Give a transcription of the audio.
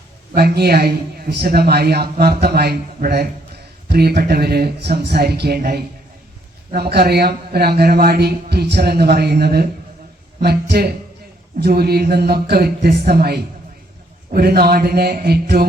ഭംഗിയായി, വിശദമായി, ആത്മാർത്ഥമായി ഇവിടെ പ്രിയപ്പെട്ടവര് സംസാരിക്കുകയുണ്ടായി. നമുക്കറിയാം, ഒരു അംഗനവാടി ടീച്ചർ എന്ന് പറയുന്നത് മറ്റ് ജോലിയിൽ നിന്നൊക്കെ വ്യത്യസ്തമായി ഒരു നാടിനെ ഏറ്റവും